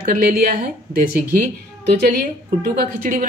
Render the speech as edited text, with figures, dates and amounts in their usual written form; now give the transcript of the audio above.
कर ले लिया है देसी घी। तो चलिए कुट्टू का खिचड़ी।